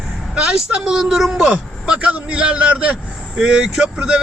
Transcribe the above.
Ya İstanbul'un durumu bu. Bakalım ilerlerde köprüde.